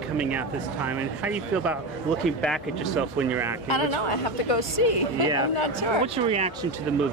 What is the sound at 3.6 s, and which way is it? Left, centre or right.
A woman's voice, left.